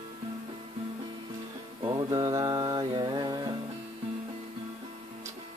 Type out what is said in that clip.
All that I am.